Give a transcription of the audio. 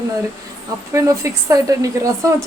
அப்போவே நான் ஃபிக்ஸ் ஆகிட்டேன், இன்றைக்கி ரசம் வச்சு.